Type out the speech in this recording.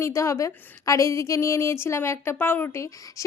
নিতে হবে। আর এদিকে নিয়ে নিয়েছিলাম একটা পাউরুটি।